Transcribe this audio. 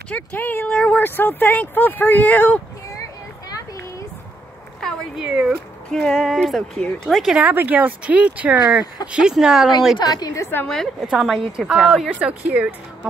Mr. Taylor, we're so thankful for you. Here is Abby's. How are you? Good. You're so cute. Look at Abigail's teacher. She's not only... Are you talking to someone? It's on my YouTube channel. Oh, you're so cute.